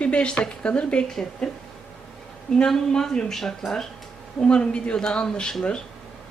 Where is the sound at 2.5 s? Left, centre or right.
Centre.